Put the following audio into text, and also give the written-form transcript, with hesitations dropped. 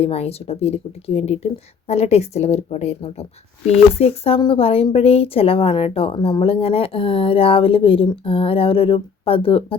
വാങ്ങിച്ചു കേട്ടോ പീലിക്കുട്ടിക്ക് വേണ്ടിയിട്ട്. നല്ല ടേസ്റ്റുള്ള പരിപ്പുവടയായിരുന്നു കേട്ടോ. PSC exam എന്ന് പറയുമ്പോഴേ ചിലവാണ് കേട്ടോ. നമ്മളിങ്ങനെ രാവിലെ വരും, രാവിലെ ഒരു 10